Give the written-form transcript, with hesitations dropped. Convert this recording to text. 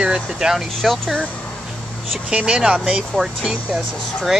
Here at the Downey Shelter. She came in on May 14th as a stray.